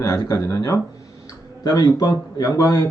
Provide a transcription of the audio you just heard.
아직까지는요. 그 다음에 6번 영광의.